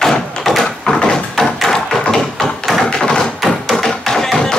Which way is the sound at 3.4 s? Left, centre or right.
Centre.